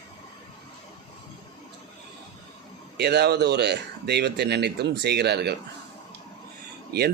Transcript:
ஏதாவது ஒரு தெய்வத்தை நினைத்தும் செய்கிறார்கள்.